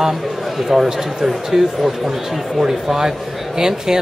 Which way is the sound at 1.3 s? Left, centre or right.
Centre.